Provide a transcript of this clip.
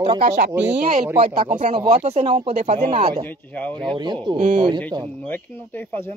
Trocar chapinha, ele pode estar comprando voto, vocês não vão poder fazer nada. A gente já orientou. A gente não é que não tem fazendo.